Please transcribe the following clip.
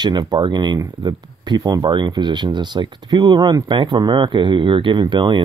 Of bargaining, the people in bargaining positions. It's like the people who run Bank of America who are given billions.